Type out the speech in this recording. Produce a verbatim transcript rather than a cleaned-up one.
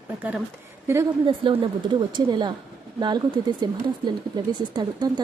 ప్రకారం తిరోగమన దశలో ఉన్న బుధుడు వచ్చే నెల నాలుగో తేదీ సింహరాశిలోకి ప్రవేశిస్తాడు. దాని.